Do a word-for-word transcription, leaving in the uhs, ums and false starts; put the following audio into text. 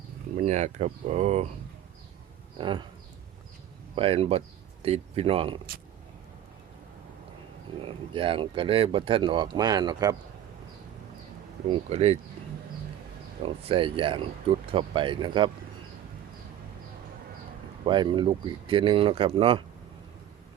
มันยากครับโอ้ อะ ไฟมันบ่ติดพี่น้อง ยางก็ได้บ่ทันออกมาเนาะครับ ลุงก็ได้ ต้องใส่ยางจุดเข้าไปนะครับ ไฟมันลุกอีกทีนึงเนาะครับเนาะ